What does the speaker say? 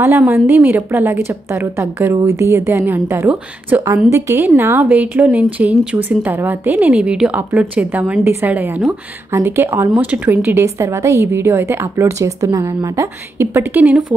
చాలామంది మీరు ఎప్పుడు అలాగే చెప్తారు, తగ్గరు, ఇది ఇది అని అంటారు. సో అందుకే నా వెయిట్లో నేను చేంజ్ చూసిన తర్వాతే నేను ఈ వీడియో అప్లోడ్ చేద్దామని డిసైడ్ అయ్యాను. అందుకే ఆల్మోస్ట్ 20 డేస్ తర్వాత ఈ వీడియో అయితే అప్లోడ్ చేస్తున్నాను అనమాట. ఇప్పటికే నేను